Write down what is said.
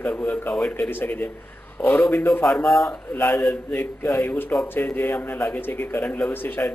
Avoid કરી શકે છે. ઓરોબિંદો ફાર્મા એક એવું સ્ટોક છે જે અમને લાગે છે કે કરંટ લેવલ્સથી શાયદ.